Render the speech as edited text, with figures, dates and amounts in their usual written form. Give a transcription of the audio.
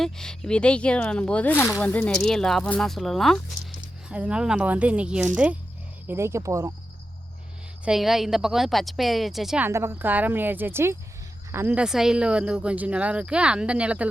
விதைக்கிற போது நமக்கு வந்து நிறைய லாபம் தான் சொல்லலாம். அதனால நம்ம வந்து இன்றைக்கி வந்து விதைக்க போகிறோம். சரிங்களா? இந்த பக்கம் வந்து பச்சை பயிறு வச்சாச்சு, அந்த பக்கம் காராமணி வச்சாச்சு. அந்த சைடில் வந்து கொஞ்சம் நிலம் இருக்குது. அந்த நிலத்துல.